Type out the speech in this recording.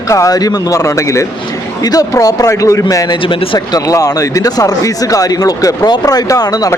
കാര്യം എന്ന് പറഞ്ഞിട്ടുണ്ടെങ്കിൽ ഇത് പ്രോപ്പറായിട്ടുള്ള ഒരു മാനേജ്മെന്റ് സെക്ടറിലാണ്. ഇതിന്റെ സർവീസ് കാര്യങ്ങളൊക്കെ പ്രോപ്പറായിട്ടാണ്.